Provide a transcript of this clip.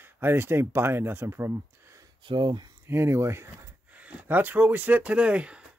I just ain't buying nothing from them. So anyway, that's where we sit today.